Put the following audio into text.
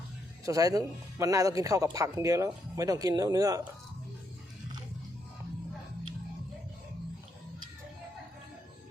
สงสัยต้องวันหน้าต้องกินข้าวกับผักอย่างเดียวแล้ว ไม่ต้องกินแล้วเนื้อ